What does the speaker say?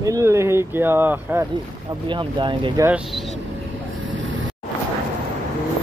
मिल ही गया। खैर जी, अभी हम जाएंगे घर।